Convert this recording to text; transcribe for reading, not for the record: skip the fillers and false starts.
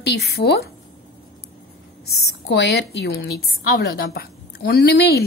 34 square units. அவ்வளவுதான்ப்பா, ஒண்ணுமே.